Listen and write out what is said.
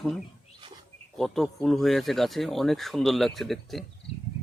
কত ফুল হয়ে আছে গাছে, অনেক সুন্দর লাগছে দেখতে।